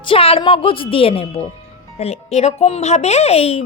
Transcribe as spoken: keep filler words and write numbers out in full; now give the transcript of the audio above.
চার মগজ দিয়ে নেব। তাহলে এরকমভাবে এই।